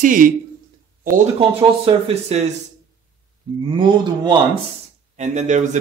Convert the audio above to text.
See, all the control surfaces moved once, and then there was a